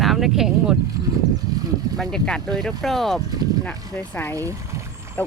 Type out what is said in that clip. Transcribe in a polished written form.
น้ำในแข็งหมด บรรยากาศโดยรอบๆนะใสๆตก